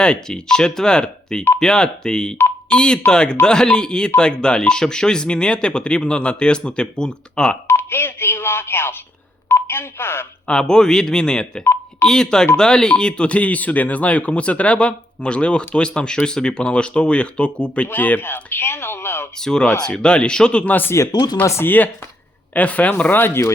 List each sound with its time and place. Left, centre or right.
0.0 s speech: centre
7.7 s speech: left
10.4 s speech: centre
11.6 s telephone dialing: left
12.0 s speech: centre; by 19.3 s left
19.4 s speech: centre
21.1 s speech: left
21.6 s speech: left